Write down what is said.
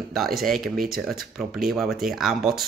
Dat is eigenlijk een beetje het probleem waar we tegenaan botsen.